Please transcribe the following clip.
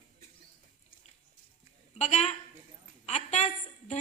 बघा, आताच.